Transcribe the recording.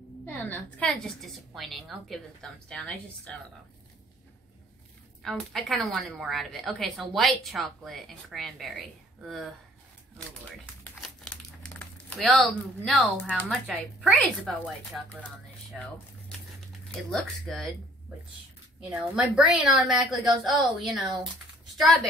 I don't know. It's kind of just disappointing. I'll give it a thumbs down. I don't know. I kind of wanted more out of it. Okay, so white chocolate and cranberry. Ugh. Oh, Lord. We all know how much I praise about white chocolate on this show. It looks good, which, you know, my brain automatically goes, oh, you know, strawberry.